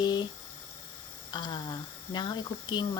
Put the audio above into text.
Now I cooking.